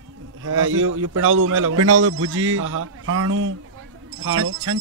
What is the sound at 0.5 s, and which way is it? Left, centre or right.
A man's voice, right.